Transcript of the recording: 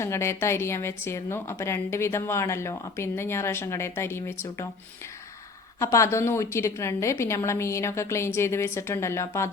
കടയത്തെ അരി ഞാൻ വെച്ചിരുന്നു. അപ്പോൾ രണ്ട് വിധം വേണമല്ലോ. അപ്പോൾ ഇന്ന് ഞാൻ റേഷൻ കടയത്തെ അരിയും വെച്ചു കേട്ടോ. അപ്പോൾ അതൊന്ന് ഊറ്റിയെടുക്കുന്നുണ്ട്. പിന്നെ നമ്മളെ മീനൊക്കെ ക്ലീൻ ചെയ്ത് വെച്ചിട്ടുണ്ടല്ലോ. അപ്പോൾ.